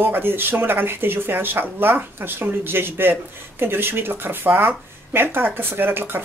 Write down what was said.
غادي الشرموله غنحتاجو فيها ان شاء الله. كنشرملو الدجاج كنديروا شوية القرفه، معلقه هكا صغيرة القرفه.